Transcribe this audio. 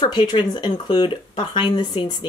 For patrons include behind-the-scenes sneak